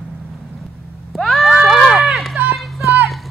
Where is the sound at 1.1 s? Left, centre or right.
Centre.